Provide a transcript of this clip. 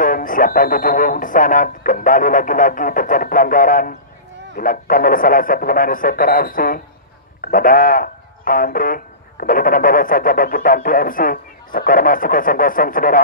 Siapa yang tuju di sana? Kembali lagi-lagi terjadi pelanggaran dilakukan oleh salah satu pemain Sekar FC kepada Andri. Kembali pada bawah saja bagi Panti FC. Skor masih 0-0 saudara.